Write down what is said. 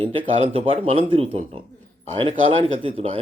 అంటే కాలంతో పాటు మనం తిరుగుతుంటాం. ఆయన కాలానికి అతీతుడు. ఆయన.